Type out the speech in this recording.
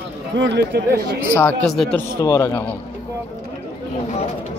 4 litr. 8 litr suti bor ekan.